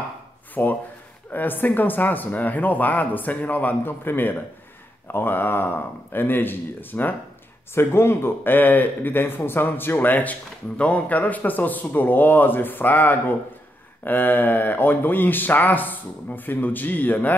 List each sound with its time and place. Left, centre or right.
0.6 s speech: left
7.7 s speech: left